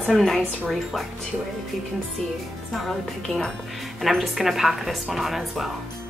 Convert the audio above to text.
Some nice reflect to it, if you can see. It's not really picking up. And I'm just gonna pack this one on as well.